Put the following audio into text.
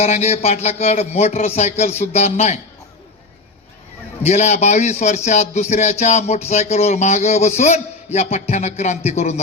Jarange पाटलाकड motorcycle सुद्धा नाही. गेल्या 22 वर्षात दुसऱ्याच्या मोटरसायकलवर माग बसून या पठ्ठ्यानं क्रांती करून.